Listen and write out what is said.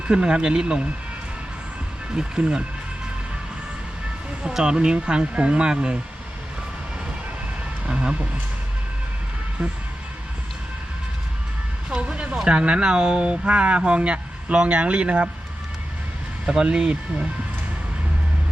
ขึ้นนะครับ อย่ารีดลง รีดขึ้นก่อน จอรุ่นนี้ค่อนข้างโค้งมากเลย ครับผม โทรขึ้นไปบอก จากนั้นเอาผ้าหองยารองยางรีดนะครับ แล้วก็รีด